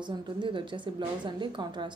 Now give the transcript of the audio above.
ఉంటుంది. ఇది వచ్చేసి బ్లౌజ్ అండి, కాంట్రాస్ట్.